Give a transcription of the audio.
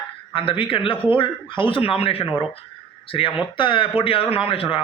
அந்த வீக்கெண்டில் whole ஹவுஸும் nomination வரும். சரியா? மொத்த போட்டியாளரும் நாமினேஷன் வரும்.